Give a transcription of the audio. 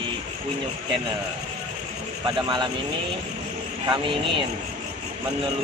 Kunyuk Channel. Pada malam ini kami ingin menelusuri.